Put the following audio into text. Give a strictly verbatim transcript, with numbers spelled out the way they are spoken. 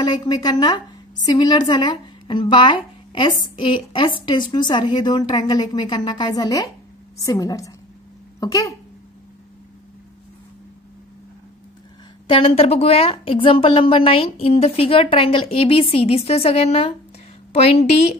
एकमेकांना सिमिलर झाल्या आणि bye S A S टेस्टनुसार हे दोन ट्रायंगल एकमेकांना काय झाले? सिमिलर झाले. ओके, त्यानंतर बघूया example number nine. In the figure triangle A B C दिसतोय सगळ्यांना? Point D.